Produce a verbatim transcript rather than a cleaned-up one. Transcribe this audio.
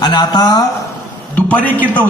आणि आता दुपारी कीर्तन.